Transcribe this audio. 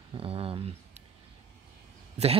They